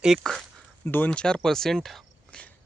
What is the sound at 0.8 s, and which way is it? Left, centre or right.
Speech, left.